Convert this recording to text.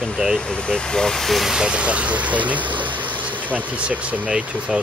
Second day of the Great Welsh German Cider Festival training. It's the 26th of May.